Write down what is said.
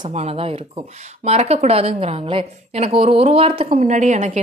மோசமானதாக இருக்கும். மறக்கக்கூடாதுங்கிறாங்களே, எனக்கு ஒரு வாரத்துக்கு முன்னாடி எனக்கு.